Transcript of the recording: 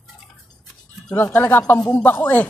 Ito lang talaga ang pambumba ko eh.